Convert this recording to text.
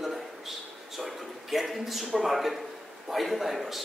The diapers. So I could get in the supermarket, buy the diapers.